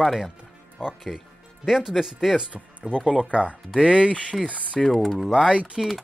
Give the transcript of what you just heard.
40. Ok. Dentro desse texto, eu vou colocar: deixe seu like.